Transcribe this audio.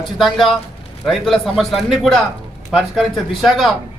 ఖచ్చితంగా రైతుల సమస్యలన్నీ కూడా పరిష్కరించే దిశగా.